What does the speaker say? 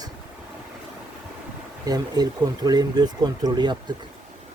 Hem el kontrolü hem göz kontrolü yaptık.